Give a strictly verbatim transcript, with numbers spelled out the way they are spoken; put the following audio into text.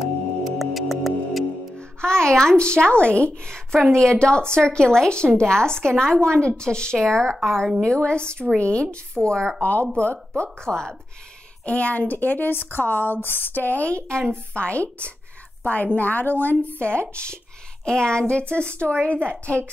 Hi, I'm Shelley from the Adult Circulation Desk, and I wanted to share our newest read for All Book Book Club. And it is called Stay and Fight by Madeline Fitch. And it's a story that takes